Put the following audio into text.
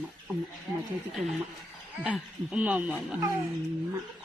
ഉമ്മ, ഉമ്മ, ചേച്ചിക്ക് ഉമ്മ. ഉമ്മ ഉമ്മ ഉമ്മ. ഉമ്മ.